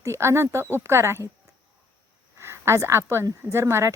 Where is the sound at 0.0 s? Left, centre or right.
Right.